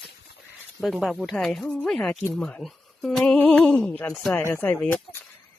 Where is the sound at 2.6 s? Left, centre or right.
Centre.